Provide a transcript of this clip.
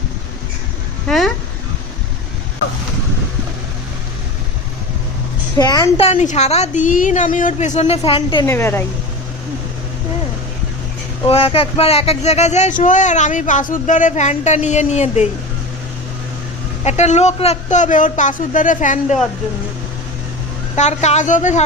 হ্যাঁ, ফ্যান টানি সারাদিন আমি ওর পেছনে ফ্যান টেনে বেড়াই। হ্যাঁ, ও এক একবার এক এক জায়গায় যায় শোয়, আর আমি পাশুর ধরে ফ্যানটা নিয়ে নিয়ে দেই। একটা লোক রাখতে হবে ওর পাশুর ধারে ফ্যান দেওয়ার জন্য, তার কাজ হবে।